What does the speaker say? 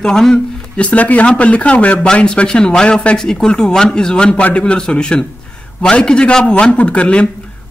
तो हम जिस तरह के यहाँ पर लिखा हुआ है by inspection y of x equal to 1 is one particular solution, y की जगह आप 1 पुट कर लें।